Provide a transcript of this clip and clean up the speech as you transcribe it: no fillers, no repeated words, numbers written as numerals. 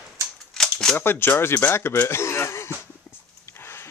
It definitely jars you back a bit. Yeah.